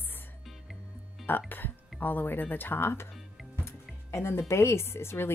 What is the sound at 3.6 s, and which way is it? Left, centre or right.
Music, left.